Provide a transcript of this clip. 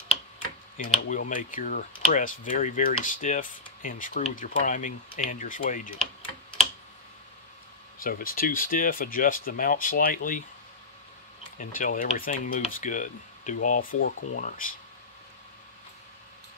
And it will make your press very, very stiff and screw with your priming and your swaging. So if it's too stiff, adjust them out slightly until everything moves good. Do all four corners.